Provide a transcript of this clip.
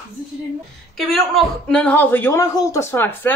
Ik heb hier ook nog een halve Jonagold, dat is van haar fruit.